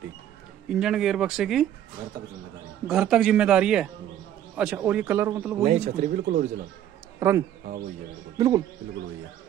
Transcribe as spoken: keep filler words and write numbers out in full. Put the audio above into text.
Engine gear बक्से की घर तक जिम्मेदारी। घर तक जिम्मेदारी है। अच्छा, और ये कलर मतलब वही? नहीं, छतरी बिल्कुल ओरिजिनल। रंग? हाँ, वही है बिल्कुल। बिल्कुल। बिल्कुल वही है।